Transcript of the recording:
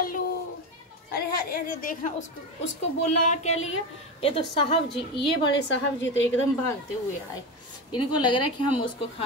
आलू, अरे अरे अरे देखना उसको, उसको बोला क्या लिया। ये तो साहब जी, ये बड़े साहब जी तो एकदम भागते हुए आए, इनको लग रहा है कि हम उसको खा।